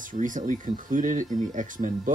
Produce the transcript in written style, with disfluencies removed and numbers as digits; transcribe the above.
Recently concluded in the X-Men book.